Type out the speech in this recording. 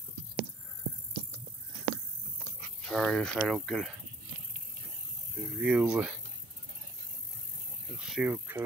Sorry if I don't get a view, but you'll see what kind.